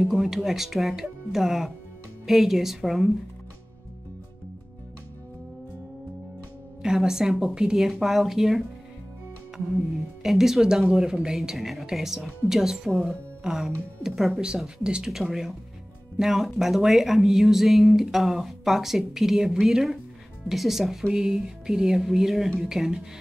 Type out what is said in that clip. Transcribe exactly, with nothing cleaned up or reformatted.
We're going to extract the pages from. I have a sample P D F file here, um, and this was downloaded from the internet, okay, so just for um, the purpose of this tutorial. Now, by the way, I'm using a Foxit P D F Reader. This is a free P D F reader. You can